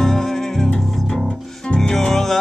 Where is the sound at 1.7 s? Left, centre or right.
Centre.